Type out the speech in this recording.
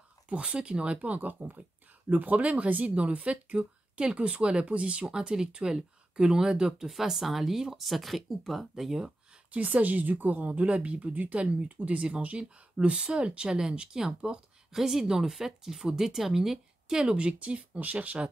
Pour ceux qui n'auraient pas encore compris. Le problème réside dans le fait que, quelle que soit la position intellectuelle que l'on adopte face à un livre, sacré ou pas d'ailleurs, qu'il s'agisse du Coran, de la Bible, du Talmud ou des évangiles, le seul challenge qui importe réside dans le fait qu'il faut déterminer quel objectif on cherche à atteindre.